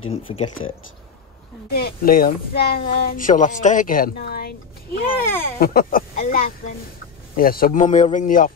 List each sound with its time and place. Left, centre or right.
0.3 s speech: centre
1.7 s a man's voice: left